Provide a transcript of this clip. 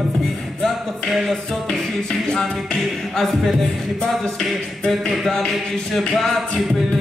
עצמי, רק רוצה לעשות השיר שלי אמיתי. אז פלג חיבה זה שמי, ותודה למי שבאתי.